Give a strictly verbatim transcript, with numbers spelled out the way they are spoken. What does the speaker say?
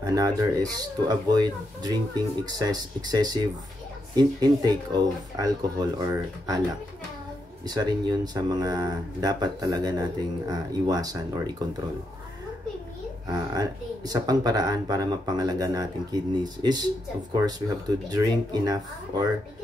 Another is to avoid drinking excess, excessive in- intake of alcohol or alak. Isa rin yun sa mga dapat talaga nating uh, iwasan or i-control. Uh, isa pang paraan para mapangalagaan nating kidneys is, of course, we have to drink enough or